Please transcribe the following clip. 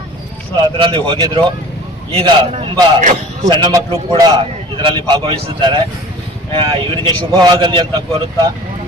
So ಅದರಲ್ಲಿ ಹೋಗಿದ್ರು. ಈಗ ತುಂಬಾ ಸಣ್ಣ ಮಕ್ಕಳು ಕೂಡ ಇದರಲ್ಲಿ ಭಾಗವಹಿಸುತ್ತಾರೆ. ಇವರಿಗೆ ಶುಭವಾಗಲಿ ಅಂತ ಕೋರುತ್ತಾ.